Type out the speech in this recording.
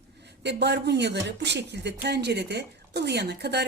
Ve barbunyaları bu şekilde tencerede ılıyana kadar.